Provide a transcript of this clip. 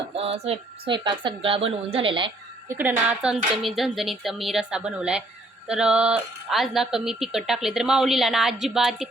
स्वयंपाक सगळा बनवून झालेला आहे. इकडं ना चमचमी झणझणीत मी रसा बनवला आहे. तर आज ना कमी तिखट टाकले, तर माऊलीला ना अजिबात.